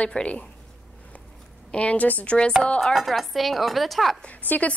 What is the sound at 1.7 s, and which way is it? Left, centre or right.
Speech, left.